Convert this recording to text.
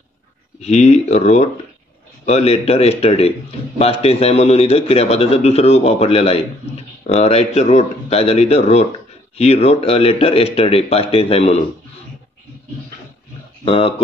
He wrote a letter yesterday. Past tense आहे म्हणून इथं क्रियापदाचं दुसरं रूप वापरलेलं आहे. राईटचं रोट काय झालं इथं? Wrote. He wrote a letter yesterday, past tense आहे म्हणून.